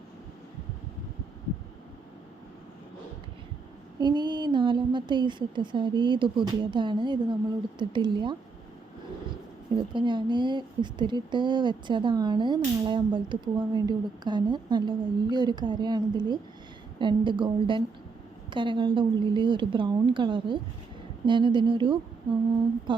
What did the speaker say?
ഇനി നാലാമത്തെ ഈ സെറ്റ് സാരി, ഇത് പുതിയതാണ്, ഇത് നമ്മൾ ഉടുത്തിട്ടില്ല. ഇതിപ്പോൾ ഞാൻ ഇസ്തിരിയിട്ട് വെച്ചതാണ്, നാളെ അമ്പലത്തിൽ പോകാൻ വേണ്ടി ഉടുക്കാൻ. നല്ല വലിയൊരു കരയാണിതിൽ, രണ്ട് ഗോൾഡൻ കരകളുടെ ഉള്ളിൽ ഒരു ബ്രൗൺ കളറ്. ഞാനിതിനൊരു